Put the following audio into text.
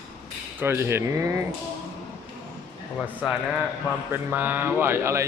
ก็จะเห็น ประวัติศาสตร์นะฮะความเป็นมาว่าอะไร